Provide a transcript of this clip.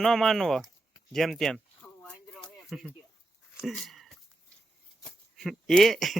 ન માનવો જેમ તેમ. એ.